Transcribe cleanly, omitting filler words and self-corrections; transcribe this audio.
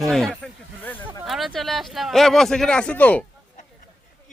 আমরা চলে আসলাম। এ বস, এখানে আছে তো।